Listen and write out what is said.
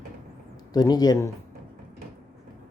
ตัวนี้เย็น